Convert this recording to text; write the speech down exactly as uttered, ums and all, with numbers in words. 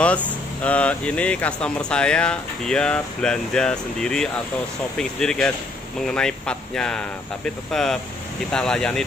Bos, eh, ini customer saya, dia belanja sendiri atau shopping sendiri guys mengenai partnya, tapi tetap kita layani.